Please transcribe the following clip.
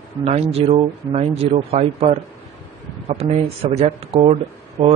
90905 पर अपने subject code और।